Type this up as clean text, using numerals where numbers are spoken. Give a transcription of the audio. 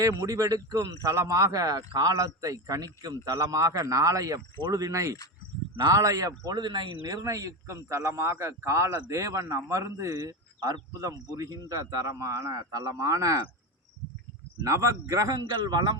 முடிவெடுக்கும் தலமாக, காலத்தை கணிக்கும் தலமாக, நாளைய பொழுதினை நிர்ணயிக்கும் தலமாக, கால தேவன் அமர்ந்து அற்புதம் புரிகின்ற தலமான நவக்கிரகங்கள் வலம்.